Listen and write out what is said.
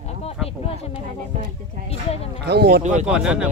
แล้วก็อิฐด้วยใช่ไหมคะ อิฐด้วยใช่ไหม ทั้งหมด เพราะว่าก่อนนั้นน่ะ